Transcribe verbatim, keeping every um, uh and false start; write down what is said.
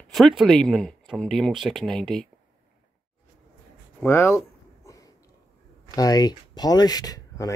Fruitful evening from Demo six ninety. Well, I polished and I